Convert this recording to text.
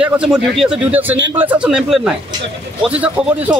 কৈছে মোৰ ডিউটি আছে, ডিউটি আছে, নেম প্লেট চাইছোঁ, নেম প্লেট নাই। অফিচক খবৰ দিছোঁ।